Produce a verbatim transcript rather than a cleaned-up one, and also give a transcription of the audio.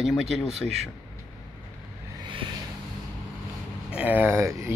Не матерился еще.